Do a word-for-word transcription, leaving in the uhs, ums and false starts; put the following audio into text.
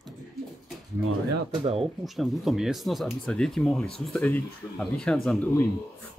No a ja teda opúšťam túto miestnosť, aby sa deti mohli sústrediť a vychádzam druhým.